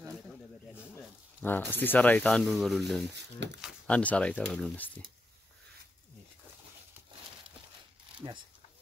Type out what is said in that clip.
እስቲ ሰራዊት አንዱን በሉልን። አንድ ሰራዊት በሉን እስቲ።